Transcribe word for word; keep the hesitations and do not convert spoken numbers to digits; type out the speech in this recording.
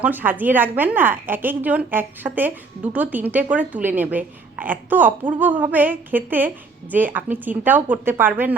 যখন সাজিয়ে রাখবেন না, এক একজন একসাথে দুটো তিনটে করে তুলে নেবে। এত অপূর্ব হবে খেতে যে আপনি চিন্তাও করতে পারবেন না।